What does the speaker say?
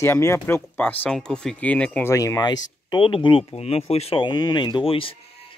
E a minha preocupação que eu fiquei, né, com os animais, todo o grupo, não foi só um nem dois.